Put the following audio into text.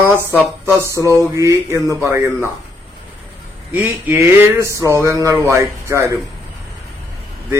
സപ്തശ്ലോകി എന്ന് പറയുന്ന ഈ 7 ശ്ലോകങ്ങൾ വായിച്ചാലും.